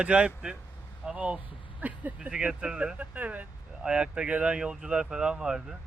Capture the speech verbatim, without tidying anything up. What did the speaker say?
Acayipti ama olsun. Bizi getirdi. Evet. Ayakta gelen yolcular falan vardı.